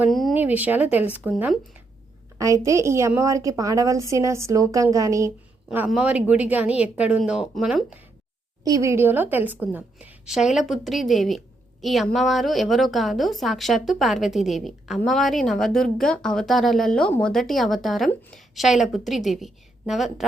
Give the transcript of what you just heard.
కొన్ని విషయాలు తెలుసుకుందాం. అయితే ఈ అమ్మవారికి పాడవలసిన శ్లోకం కానీ, ఆ అమ్మవారి గుడి కానీ ఎక్కడుందో మనం ఈ వీడియోలో తెలుసుకుందాం. శైలపుత్రి దేవి. ఈ అమ్మవారు ఎవరో కాదు, సాక్షాత్తు పార్వతీదేవి. అమ్మవారి నవదుర్గ అవతారాలలో మొదటి అవతారం శైలపుత్రి దేవి.